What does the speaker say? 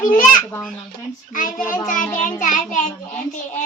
మేమైతే బాగున్నాం ఫ్రెండ్స్, మీరు కూడా బాగున్నారని అనుకుంటున్నాను ఫ్రెండ్స్.